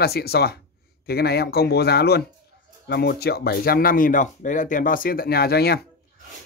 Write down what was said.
Là xịn sò. Thì cái này em công bố giá luôn là 1.750.000 đồng. Đấy là tiền bao ship tận nhà cho anh em.